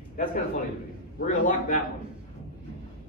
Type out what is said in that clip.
That's kind of funny to me. We're going to lock that one.